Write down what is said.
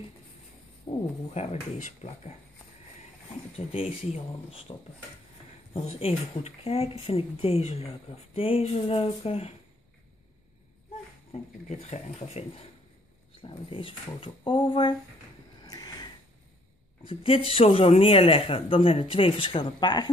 Oeh, hoe gaan we deze plakken? Ik denk dat we deze hieronder stoppen. Nog eens even goed kijken. Vind ik deze leuker of deze leuker? Nou, ik denk dat ik dit geiniger vind. Slaan we deze foto over. Als ik dit zo zou neerleggen, dan zijn er twee verschillende pagina's.